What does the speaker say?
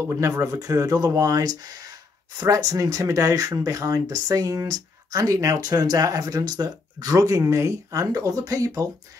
Would never have occurred otherwise, threats and intimidation behind the scenes, and it now turns out evidence that drugging me and other people